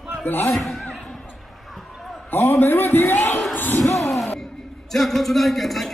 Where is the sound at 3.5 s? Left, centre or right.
Left.